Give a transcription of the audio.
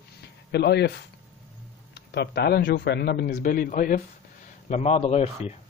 ال IF. طب تعالى نشوف، يعني أنا بالنسبة لي ال IF لما اقعد أغير فيها.